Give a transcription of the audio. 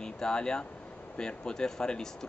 In Italia per poter fare l'istruzione.